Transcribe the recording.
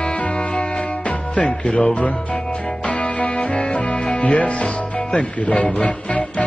Think it over. Yes, think it over.